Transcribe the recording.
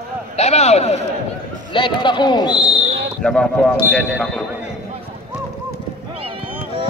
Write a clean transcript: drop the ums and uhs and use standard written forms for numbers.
Time out. Let Maku. Lamang po ang Let Maku.